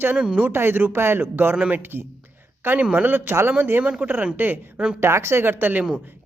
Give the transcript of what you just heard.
105 రూపాయలు గవర్నమెంట్కి. కానీ మనలో చాలామంది ఏమనుకుంటారంటే మనం ట్యాక్సే కడతలేము.